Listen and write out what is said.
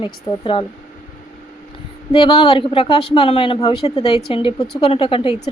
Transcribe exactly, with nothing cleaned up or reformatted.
మీకు స్తోత్రాలు. దేవా, వారికి ప్రకాశమానమైన భవిష్యత్తు దయచేయండి. పుచ్చుకొనుట కంటే ఇచ్చు.